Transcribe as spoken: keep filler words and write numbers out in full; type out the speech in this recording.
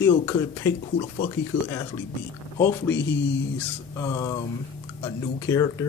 Still couldn't pick who the fuck he could actually be. Hopefully he's um, a new character.